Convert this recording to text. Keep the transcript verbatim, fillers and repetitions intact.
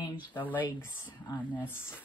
Change the legs on this.